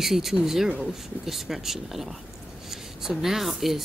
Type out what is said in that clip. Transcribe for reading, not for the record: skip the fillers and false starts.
See two zeros, we can scratch that off. So now is